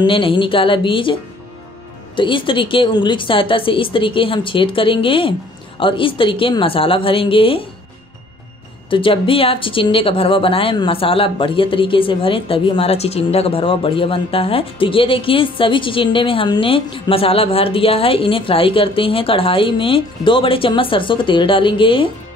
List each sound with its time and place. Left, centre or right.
0.0 s speech: left
2.1 s speech: left
8.9 s speech: left